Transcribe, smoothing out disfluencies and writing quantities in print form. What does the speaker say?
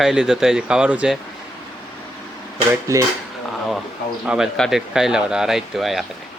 ખાઈ લીધો તો હજી ખાવાનું છે રોટલી. આ કાઢે ખાઈ લેવાના. રાઈટ આયા.